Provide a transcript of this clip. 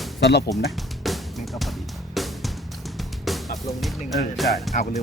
สำหรับผมนะ นี่ก็พอดี ปรับลงนิดนึง เออใช่เอาไปเลย